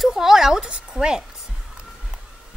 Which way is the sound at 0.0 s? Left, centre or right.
Centre.